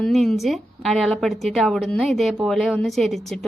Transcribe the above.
1 inch അടയാളപ്പെടുത്തിയിട്ട് അവിടുന്ന് ഇതേപോലെ ഒന്ന് ചെരിച്ചിട്ട്.